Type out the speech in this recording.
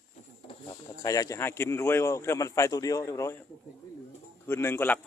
ครับถ้าใครอยากจะหากินรวยก็เครื่องมันไฟตัวเดียวเรียบร้อย คืนหนึ่งก็หลัก